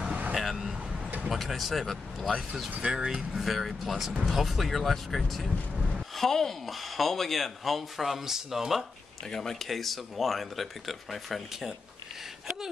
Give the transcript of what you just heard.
And what can I say, but life is very, very pleasant. Hopefully your life's great too. Home! Home again. Home from Sonoma. I got my case of wine that I picked up for my friend Kent. Hello,